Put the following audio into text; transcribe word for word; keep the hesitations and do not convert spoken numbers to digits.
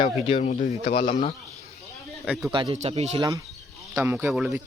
ভিডিওর মধ্যে দিতে পারলাম না, একটু কাজের চাপেই ছিলাম, তা মুখে বলে দিচ্ছি।